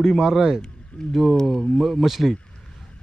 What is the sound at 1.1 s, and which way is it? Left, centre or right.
Speech, centre.